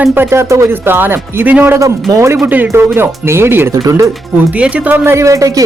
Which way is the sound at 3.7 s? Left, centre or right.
Right.